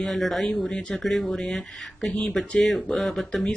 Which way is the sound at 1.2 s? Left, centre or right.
Centre.